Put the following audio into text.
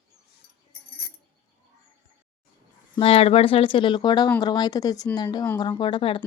మా ఆడపడుచుల చెల్లెలు కూడా ఉంగరం అయితే తెచ్చిందండి. ఉంగరం కూడా పెడుతుంది.